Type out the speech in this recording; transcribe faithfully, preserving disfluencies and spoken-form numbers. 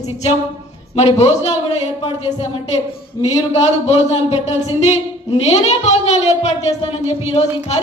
ఇచ్చాం. మరి భోజనాలు కూడా ఏర్పాటు చేశామంటే, మీరు కాదు భోజనాలు పెట్టాల్సింది, నేనే భోజనాలు ఏర్పాటు చేస్తానని చెప్పి ఈరోజు ఈ కార్య.